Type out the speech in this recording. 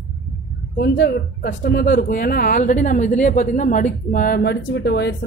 கொஞ்சம் கஷ்டமாக தான் இருக்கும். ஏன்னா ஆல்ரெடி நம்ம இதுலேயே பார்த்திங்கன்னா மடித்து விட்ட ஒயர்ஸ்.